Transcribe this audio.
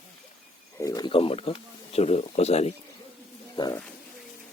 ఇదిగో ఈ కొమ్మ పట్టుకో చూడు ఒక్కసారి.